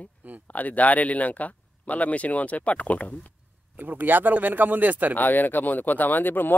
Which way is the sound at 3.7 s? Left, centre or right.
Right.